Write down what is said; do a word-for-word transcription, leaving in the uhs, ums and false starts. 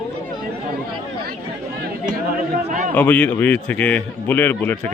অভিজিৎ, অভিজিৎ থেকে bullet, bullet থেকে।